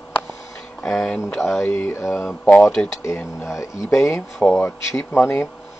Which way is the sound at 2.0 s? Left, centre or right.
Centre.